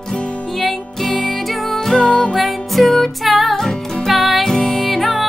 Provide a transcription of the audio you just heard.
Yankee Doodle went to town, riding on.